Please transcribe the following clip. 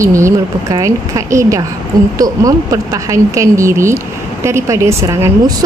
Ini merupakan kaedah untuk mempertahankan diri daripada serangan musuh.